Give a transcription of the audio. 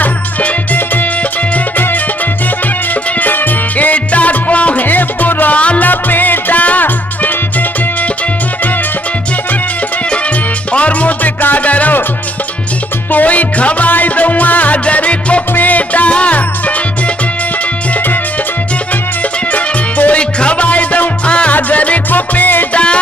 एटा को है बुरा लपेटा। और मोते का करो, तोई खवाई दूं आगर को पेटा, तोई खवाई दूं आगर को पेटा।